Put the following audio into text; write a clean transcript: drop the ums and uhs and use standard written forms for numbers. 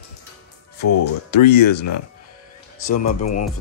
For 3 years now. Something I've been wanting for.